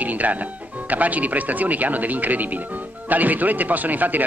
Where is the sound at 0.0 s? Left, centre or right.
Right.